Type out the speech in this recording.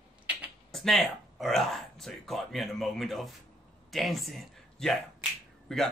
Snap. Alright, so you caught me in a moment of dancing. Yeah, we got.